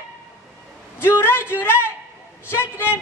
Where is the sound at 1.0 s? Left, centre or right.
Left.